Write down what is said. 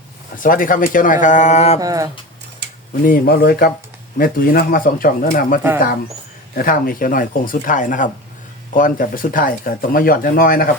สวัสดีครับแม่เขียวหน่อยครับ ค่ะ วันนี้มารวยกับแม่ตุ๋ยเนาะมาสองช่องเนาะนะครับมาติดตามในทางแม่เขียวหน่อยโค้งสุดท้ายนะครับก่อนจะไปสุดท้ายก็ต้องมาย้อนจังน้อยนะครับ